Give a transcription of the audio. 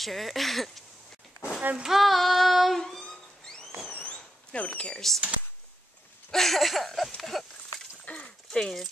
Shirt. I'm home. Nobody cares.